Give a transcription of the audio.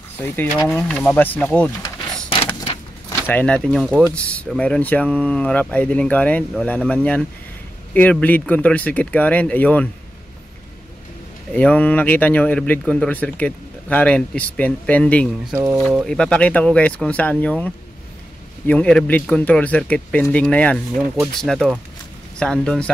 So ito yung lumabas na code. Basahin natin yung codes. So mayroon siyang rough idling current, wala naman yan. Air bleed control circuit current, ayun. Yung nakita nyo, air bleed control circuit current is pending. So ipapakita ko guys kung saan yung air bleed control circuit pending na yan, yung codes na to, saan doon sa